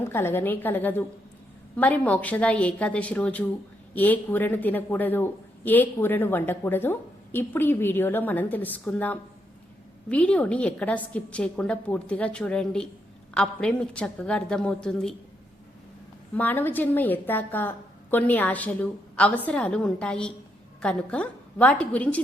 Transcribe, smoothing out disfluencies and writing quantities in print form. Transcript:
కలగనే కలగదు. మరి మోక్షద ఏకాదశి రోజు ఏ కూరను తినకూడదో, ఏ కూరను వండకూడదో ఇప్పుడు ఈ వీడియోలో మనం తెలుసుకుందాం. వీడియోని ఎక్కడా స్కిప్ చేయకుండా పూర్తిగా చూడండి, అప్పుడే మీకు చక్కగా అర్థమవుతుంది. మానవ జన్మ ఎత్తాక కొన్ని ఆశలు, అవసరాలు ఉంటాయి. కనుక వాటి గురించి